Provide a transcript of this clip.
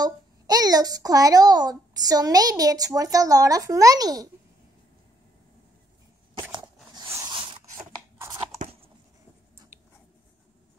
It looks quite old, so maybe it's worth a lot of money.